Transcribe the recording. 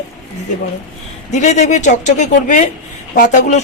দিতে পারো। দিলে দেখবে চকচকে করবে পাতাগুলো।